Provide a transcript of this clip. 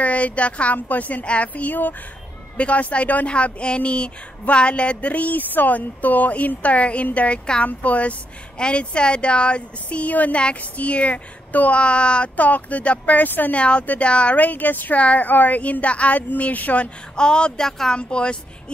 The campus in FEU because I don't have any valid reason to enter in their campus. And it said, see you next year to talk to the personnel, to the registrar, or in the admission of the campus.